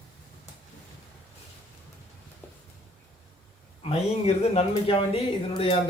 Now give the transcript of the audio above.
மைங்கிறது நன்மைக்காக வேண்டி இதனுடைய அந்த.